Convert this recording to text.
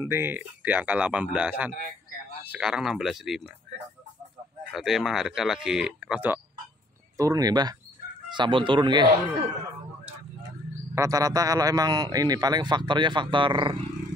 Ini di angka 18-an, sekarang 16.5. Berarti emang harga lagi rodok turun nggih, Mbah. Sampun turun nggih. Rata-rata kalau emang ini paling faktornya faktor.